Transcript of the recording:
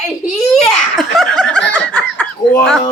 ไอ้เหี้ย กลัว